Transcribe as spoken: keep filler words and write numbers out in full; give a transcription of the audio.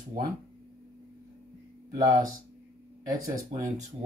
one plus x exponent.